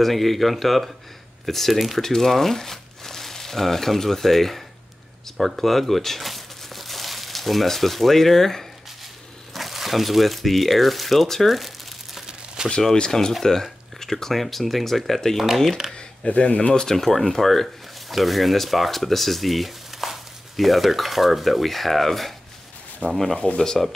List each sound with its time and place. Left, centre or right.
0.0 s speech: centre
2.0 s speech: centre
9.5 s speech: centre
12.6 s a sound: centre
12.9 s speech: centre
16.3 s speech: left
16.7 s speech: centre